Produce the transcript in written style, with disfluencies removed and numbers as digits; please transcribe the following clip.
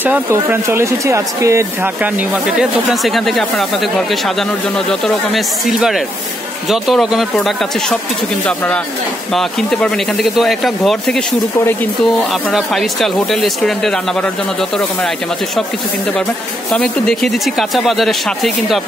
তো ফ্রেন্ডস, চলে এসেছি আজকে ঢাকা নিউ মার্কেটে। তো ফ্রেন্ডস, এখান থেকে আপনারা আপনাদের ঘরকে সাজানোর জন্য যত রকমের সিলভারের যত রকমের প্রোডাক্ট আছে সব কিছু কিন্তু আপনারা কিনতে পারবেন এখান থেকে। তো একটা ঘর থেকে শুরু করে কিন্তু আপনারা 5 স্টার হোটেল রেস্টুরেন্টে রান্না বাড়ার জন্য যত রকমের আইটেম আছে সব কিছু কিনতে পারবেন। তো আমি একটু দেখিয়ে দিচ্ছি, কাঁচা বাজারের সাথেই কিন্তু।